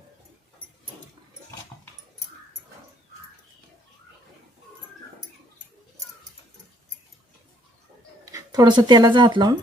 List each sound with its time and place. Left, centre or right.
8.2 s speech: centre